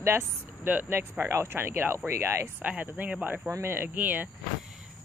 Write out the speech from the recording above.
That's the next part I was trying to get out for you guys. I had to think about it for a minute again.